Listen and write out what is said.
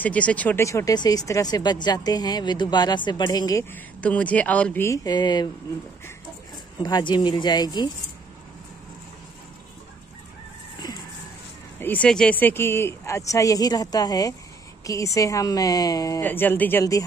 जैसे छोटे छोटे से इस तरह से बच जाते हैं, वे दोबारा से बढ़ेंगे तो मुझे और भी भाजी मिल जाएगी। इसे जैसे कि अच्छा यही रहता है कि इसे हम जल्दी जल्दी।